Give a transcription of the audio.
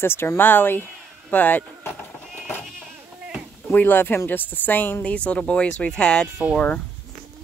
Sister Molly, but we love him just the same. These little boys we've had for